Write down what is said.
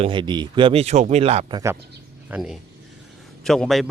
ให้ดี เพื่อมีโชคมีลาภนะครับ อันนี้ ช่วง